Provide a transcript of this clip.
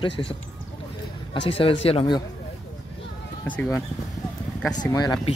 Precioso. Así se ve el cielo, amigos. Así que bueno, casi me voy a la pista.